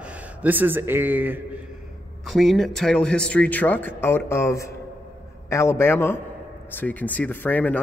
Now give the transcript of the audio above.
This is a clean title history truck out of Alabama. So you can see the frame and